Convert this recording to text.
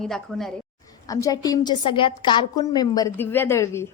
मी दाखवणार आहे. आमच्या टीमचे सगळ्यात कारकून मेंबर दिव्या दळवी.